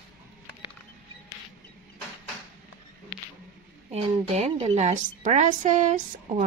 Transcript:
And then the last process,